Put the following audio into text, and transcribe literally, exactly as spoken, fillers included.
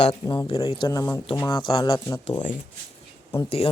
No? Pero ito naman, itong mga kalat na to ay unti.